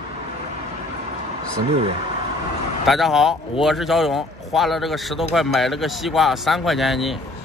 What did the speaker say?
16元。大家好，我是小勇，花了这个10多块买了个西瓜，3块钱一斤。